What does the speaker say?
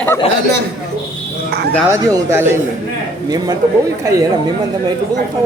ના ના, જવા દ્યો, હું તો આ લઈ લઉં. મહેમાન તો બહુ ખાઈ હેલા મહેમાન, તમે એટલું બધું ખાઓ.